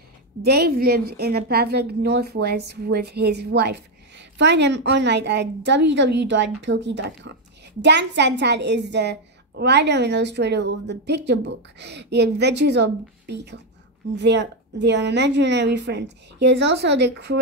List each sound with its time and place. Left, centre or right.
0.4 s a woman's voice: right